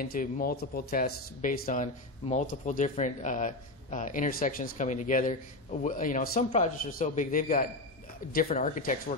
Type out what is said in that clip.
Into multiple tests based on multiple different intersections coming together. You know, some projects are so big they've got different architects working.